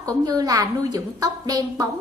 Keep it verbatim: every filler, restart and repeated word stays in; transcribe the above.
Cũng như là nuôi dưỡng tóc đen bóng.